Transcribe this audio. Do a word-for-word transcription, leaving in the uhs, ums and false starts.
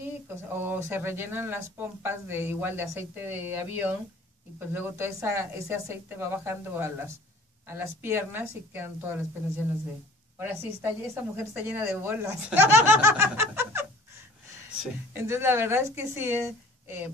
O, o se rellenan las pompas de igual de aceite de avión y pues luego todo esa, ese aceite va bajando a las, a las piernas y quedan todas las piernas llenas de... Ahora sí, está, esta mujer está llena de bolas. Sí. Entonces la verdad es que sí, eh, eh,